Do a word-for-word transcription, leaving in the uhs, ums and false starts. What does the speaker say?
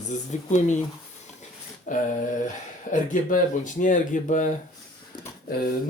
Ze zwykłymi e, R G B bądź nie R G B. E,